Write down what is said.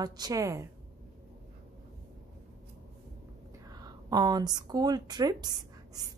Chair. On school trips,